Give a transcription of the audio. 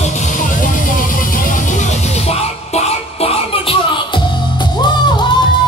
Bomb, bomb, bomb drop.